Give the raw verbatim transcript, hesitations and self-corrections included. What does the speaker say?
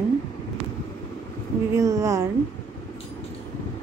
We will learn.